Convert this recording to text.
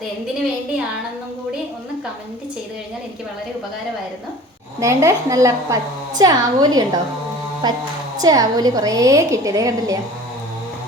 എന്തിനു വേണ്ടിയാണെന്നും കൂടി ഒന്ന് കമൻറ്റ് ചെയ്ത് കഴിഞ്ഞാൽ എനിക്ക് വളരെ ഉപകാരമായിരുന്നു. വേണ്ടേ, നല്ല പച്ച ആവോലി ഉണ്ടോ? പച്ച ആവോലി കുറേ കിട്ടിയതേ കണ്ടില്ലേ?